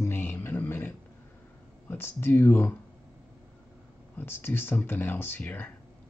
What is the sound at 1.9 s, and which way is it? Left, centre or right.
Speech, left.